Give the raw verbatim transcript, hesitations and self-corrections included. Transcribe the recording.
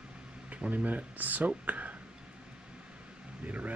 twenty minute soak. Need a